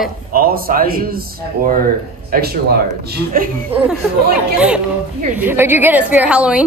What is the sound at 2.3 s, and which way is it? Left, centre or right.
Speech, right.